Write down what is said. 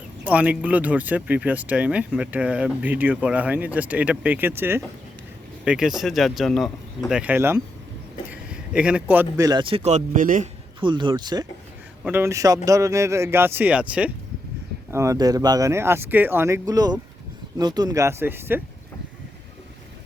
অনেকগুলো ধরছে প্রিভিয়াস টাইমে, বাট ভিডিও করা হয়নি। জাস্ট এটা পেকেছে পেকেছে যার জন্য দেখাইলাম। এখানে কদবেল আছে, কদবেলে ফুল ধরছে। মোটামুটি সব ধরনের গাছই আছে আমাদের বাগানে। আজকে অনেকগুলো নতুন গাছ এসছে।